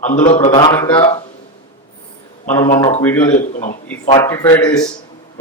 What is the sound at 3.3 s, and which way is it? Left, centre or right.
Speech, left.